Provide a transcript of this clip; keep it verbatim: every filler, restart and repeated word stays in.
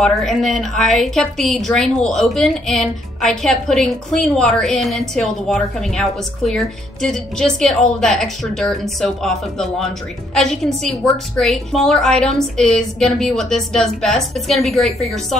Water, and then I kept the drain hole open and I kept putting clean water in until the water coming out was clear to just get all of that extra dirt and soap off of the laundry. As you can see, works great. Smaller items is gonna be what this does best. It's gonna be great for your socks.